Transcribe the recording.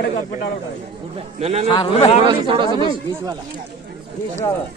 ना ना ना, थोड़ा सा, थोड़ा सा बस।